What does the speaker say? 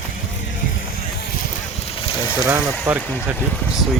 असं रानात पार्किंगसाठी सोय.